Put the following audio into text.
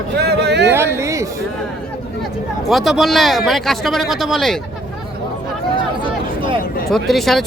42। কত বললে, মানে কাস্টমারে কত বলে? 36, সাড়ে।